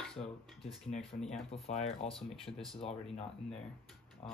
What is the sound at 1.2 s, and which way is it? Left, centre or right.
Speech, centre.